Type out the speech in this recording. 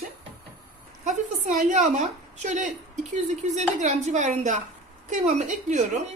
Hafif ısınan yağıma şöyle 200-250 gram civarında kıymamı ekliyorum.